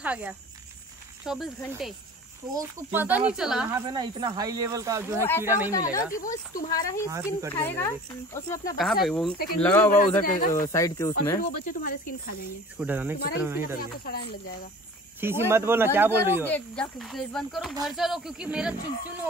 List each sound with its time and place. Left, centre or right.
0.0 s speech: centre
5.7 s speech: centre
7.1 s speech: centre
7.5 s speech: centre
10.2 s speech: left
10.5 s speech: centre
11.3 s speech: left
12.7 s speech: centre
13.7 s speech: left
15.1 s speech: centre